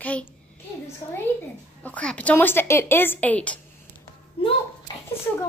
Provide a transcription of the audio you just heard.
Okay. Okay, let's go to 8 then. Oh crap, it's almost, it is 8. No, I can still go.